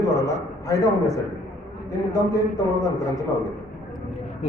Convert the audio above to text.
उमेदवाराला फायदा होण्यासाठी ते मुद्दाम ते उत्तमराव जानकरांचं नाव घेतात.